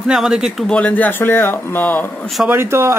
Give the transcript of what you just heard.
আপনি আমাদেরকে একটু বলেন যে আসলে সবারই তো।